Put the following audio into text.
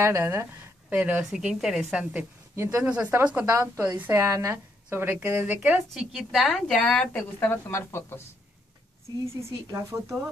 Claro, ¿no? Pero sí que interesante. Y entonces nos estabas contando tu odisea, Ana, sobre que desde que eras chiquita ya te gustaba tomar fotos. Sí, sí, sí. La foto.